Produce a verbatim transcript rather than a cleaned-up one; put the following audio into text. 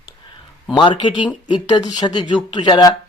Marketing ইত্যাদির সাথে যুক্ত যারা।